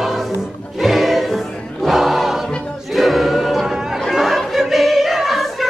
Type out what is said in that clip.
Kids love to. I'd love to be a Husker.